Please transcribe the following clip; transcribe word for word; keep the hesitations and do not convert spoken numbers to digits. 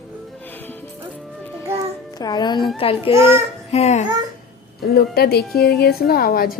কারণ কালকে হ্যাঁ লোকটা দেখিয়ে গিয়েছিল আওয়াজ।